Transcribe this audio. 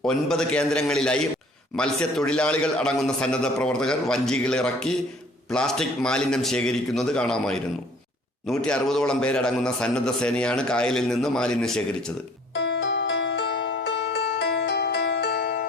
9 കേന്ദ്രങ്ങളിലായി മത്സ്യത്തൊഴിലാളികൾ അടങ്ങുന്ന സന്നദ്ധ പ്രവർത്തകർ വഞ്ചികളിറക്കി പ്ലാസ്റ്റിക് മാലിന്യം ശേഖരിക്കുന്നത് കാണാമായിരുന്നു. 160ഓളം പേരടങ്ങുന്ന സന്നദ്ധ സേനയാണ് കായലിൽ നിന്ന് മാലിന്യം ശേഖരിച്ചത്.